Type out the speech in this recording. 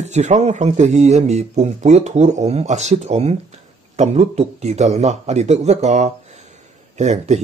Chi hrang hrang te hi hemi pumpuia thur awm, acid awm tam lutuk tih dalna a ni deuh vek a, heng te.